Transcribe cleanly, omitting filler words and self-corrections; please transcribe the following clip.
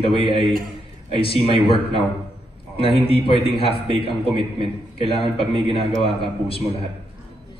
The way I see my work now. Na hindi pwedeng half-baked ang commitment. Kailangan pag may ginagawa ka, buhos mo lahat.